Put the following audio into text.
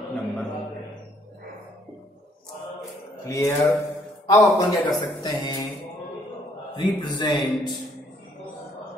Number हो गया। Clear? अब अपन क्या कर सकते हैं, रिप्रेजेंट।